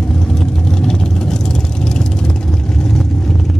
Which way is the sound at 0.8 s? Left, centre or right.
Centre.